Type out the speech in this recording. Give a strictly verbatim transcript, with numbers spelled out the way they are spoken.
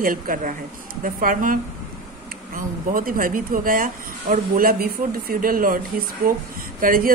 Help कर रहा है। The farmer बहुत ही भयभीत हो गया और बोला, before the feudal lord he spoke courageous.